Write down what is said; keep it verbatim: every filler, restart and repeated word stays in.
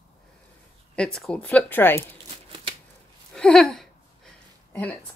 It's called Flip Tray. And it's